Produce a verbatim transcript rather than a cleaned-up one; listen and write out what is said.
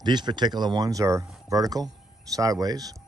These particular ones are vertical, sideways.